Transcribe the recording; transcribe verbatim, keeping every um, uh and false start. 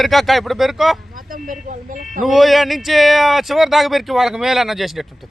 బెరకక్క ఇప్పుడు బెరుకో. మొత్తం పెరుగు. నువ్వు ఏ నుంచి చివరి దాకా బెరికి వాళ్ళకి మేలన్నా చేసినట్టుంటుంది.